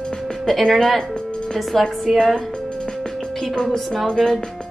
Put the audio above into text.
The internet, dyslexia, people who smell good.